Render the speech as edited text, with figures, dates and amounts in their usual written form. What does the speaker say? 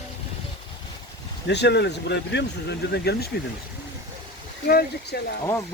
Ne Şelalesi burayı biliyor musunuz? Önceden gelmiş miydiniz? Gölcük Şelalesi. Ama.